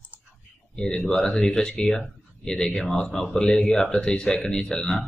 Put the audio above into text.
ये दोबारा से रिफ्रेश किया, ये देखिए माउस में ऊपर ले गया, आफ्टर 3 सेकंड ये चलना।